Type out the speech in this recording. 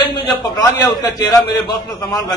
में जब पकड़ा गया उसका चेहरा मेरे बस में सामान।